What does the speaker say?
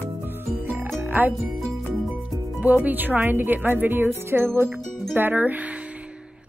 I will be trying to get my videos to look better.